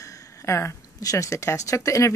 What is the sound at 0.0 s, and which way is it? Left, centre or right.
Speech, left.